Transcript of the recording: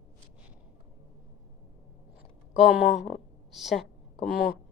Como.